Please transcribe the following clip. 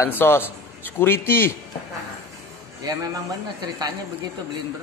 Bansos, security. Ya memang benar ceritanya begitu, beliin.